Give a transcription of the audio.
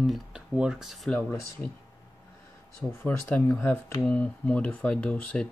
It works flawlessly. So first time you have to modify those settings.